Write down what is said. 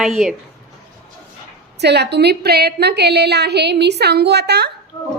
नाहीयेत. चला, तुम्ही प्रयत्न केलेला आहे. मी सांगू आता?